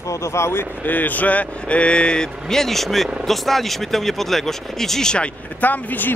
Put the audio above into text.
Spowodowały, że dostaliśmy tę niepodległość. I dzisiaj tam widzimy.